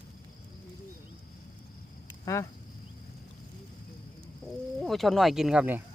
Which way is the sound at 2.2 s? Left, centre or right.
Centre.